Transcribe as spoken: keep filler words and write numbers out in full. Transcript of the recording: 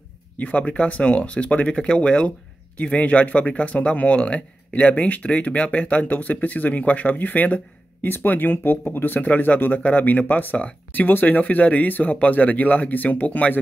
de fabricação, ó. Vocês podem ver que aqui é o elo que vem já de fabricação da mola, né? Ele é bem estreito, bem apertado, então você precisa vir com a chave de fenda e expandir um pouco para poder o centralizador da carabina passar. Se vocês não fizerem isso, rapaziada, de larguicer um pouco mais.